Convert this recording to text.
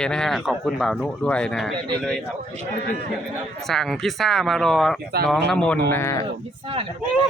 นะฮะขอบคุณบ่าวนุด้วยนะฮะ สั่งพิซซ่ามารอน้องน้ำมนต์นะฮะ พิซซ่าเนี่ย